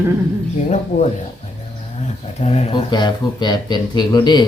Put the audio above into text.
เสียงน้ำปูเนี่ยก็เท่านั้น ผู้แปลเป็นถึกโลดเด้